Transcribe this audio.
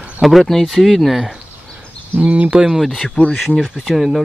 Обратно яйцевидная. Не пойму, я до сих пор еще не распустил ни одного.